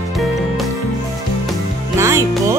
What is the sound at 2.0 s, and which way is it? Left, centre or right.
Music, centre.